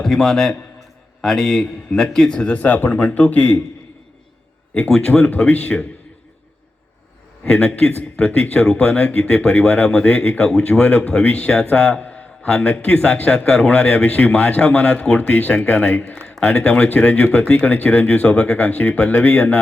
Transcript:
अभिमान आहे. आणि नक्कीच जसं आपण म्हणतो की एक उज्ज्वल भविष्य, हे नक्कीच प्रतीकच्या रूपानं गीते परिवारामध्ये एका उज्ज्वल भविष्याचा हा नक्की साक्षात्कार होणार, याविषयी माझ्या मनात कोणतीही शंका नाही. आणि त्यामुळे चिरंजीव प्रतीक आणि चिरंजीव सौभाग्यकांक्षिणी पल्लवी यांना.